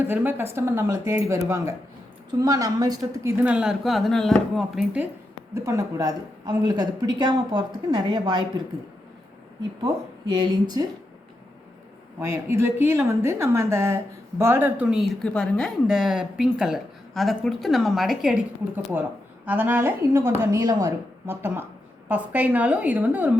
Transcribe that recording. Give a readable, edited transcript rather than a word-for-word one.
திரும்ப கஸ்டமர் நம்மளை தேடி வருவாங்க. சும்மா நம்ம இஷ்டத்துக்கு இது நல்லாயிருக்கும் அது நல்லாயிருக்கும் அப்படின்ட்டு இது பண்ணக்கூடாது. அவங்களுக்கு அது பிடிக்காமல் போகிறதுக்கு நிறைய வாய்ப்பு இருக்குது. இப்போது 7 இன்ச்சு உயரம். இதில் கீழே வந்து நம்ம அந்த பார்டர் துணி இருக்குது பாருங்கள், இந்த பிங்க் கலர், அதை கொடுத்து நம்ம மடக்கி அடிக்க கொடுக்க போகிறோம். அதனால் இன்னும் கொஞ்சம் நீளம் வரும் மொத்தமாக. பஃப் கைனாலும் இது வந்து ஒரு